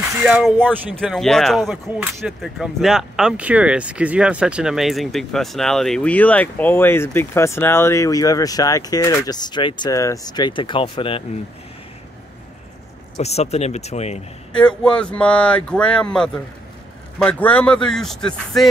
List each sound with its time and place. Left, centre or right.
0.2 s speech: centre; by 11.2 s left
13.2 s speech: left
14.5 s speech: centre